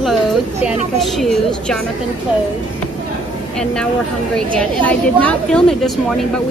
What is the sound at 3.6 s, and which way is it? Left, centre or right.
Speech, centre.